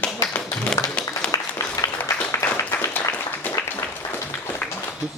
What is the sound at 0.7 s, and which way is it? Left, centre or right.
Music, centre.